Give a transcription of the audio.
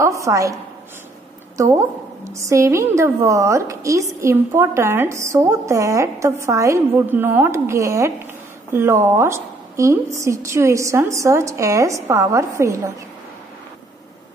A file. So saving the work is important so that the file would not get lost in situations such as power failure.